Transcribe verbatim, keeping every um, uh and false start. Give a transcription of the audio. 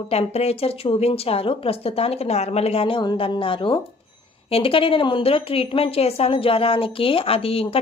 Temperature చూపించారు. ప్రస్తుతానికి నార్మల్గానే ఉందన్నారు. ఎందుకంటే నేను ముందులో ట్రీట్మెంట్ చేశాను జ్వరానికి, అది ఇంకా.